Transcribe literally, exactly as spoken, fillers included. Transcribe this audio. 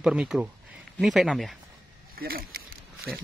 Super Micro. Ini Vietnam ya? Vietnam.